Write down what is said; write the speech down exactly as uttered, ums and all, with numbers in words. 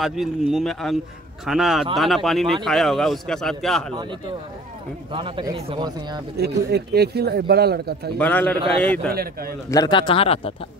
आदमी मुंह में अंग खाना दाना पानी नहीं खाया होगा, उसके साथ क्या हाल होगा। एक एक एक ही बड़ा लड़का था। बड़ा लड़का यही था। लड़का कहाँ रहता था?